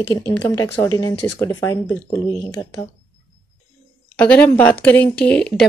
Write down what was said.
लेकिन income tax ordinance इसको define बिल्कुल भी नहीं करता। अगर हम बात करें कि